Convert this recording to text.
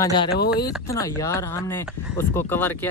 जा रहे हो इतना यार, हमने उसको कवर किया।